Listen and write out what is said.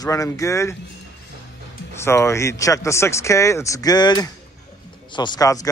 Running good. So he checked the 6K, it's good. So Scott's gonna